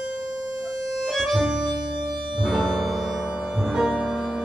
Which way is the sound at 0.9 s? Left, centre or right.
Centre.